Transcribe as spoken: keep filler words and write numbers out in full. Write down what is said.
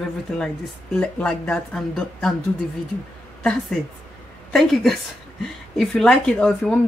Everything like this, like that, and do, and do the video. That's it. Thank you guys. If you like it or if you want me.